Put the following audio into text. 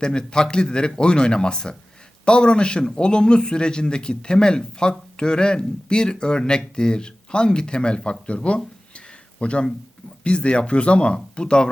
Taklit ederek oyun oynaması. Davranışın olumlu sürecindeki temel faktöre bir örnektir. Hangi temel faktör bu? Hocam biz de yapıyoruz ama bu davranış.